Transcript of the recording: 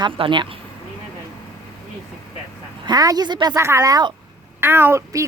ครับตอนเนี้ย นี่น่าจะ 28 สาขา ฮะ 28 สาขาแล้ว อ้าว ปี